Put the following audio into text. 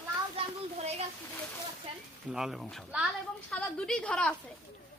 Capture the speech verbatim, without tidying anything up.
লাল জামরুল ধরে গেছে, দেখতে পাচ্ছেন। লাল এবং সাদা। লাল এবং সাদা দুটি ধরা আছে।